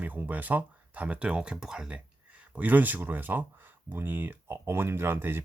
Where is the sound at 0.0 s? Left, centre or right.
Right.